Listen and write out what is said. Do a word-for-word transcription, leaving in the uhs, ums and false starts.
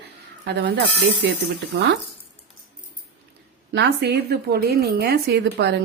அதை வந்து அப்படியே சேர்த்து விட்டுக்கலாம். நான் செய்யறது போலேயே நீங்கள் செய்து பாருங்க.